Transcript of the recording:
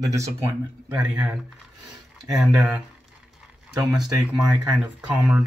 The disappointment that he had. And don't mistake my kind of calmer